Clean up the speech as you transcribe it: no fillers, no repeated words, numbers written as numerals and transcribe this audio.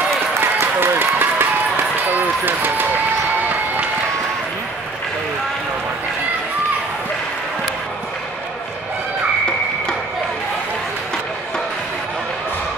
Oh wait. I thought we were champions.